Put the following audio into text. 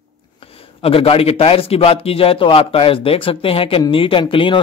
अगर गाड़ी के टायर्स की बात की जाए तो आप टायर्स देख सकते हैं कि neat and clean और